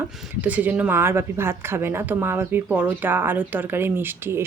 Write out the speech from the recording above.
তো সেজন্য মা আর বাপি ভাত খাবে না। তো মা বাপি পরোটা, আলুর তরকারি, মিষ্টি।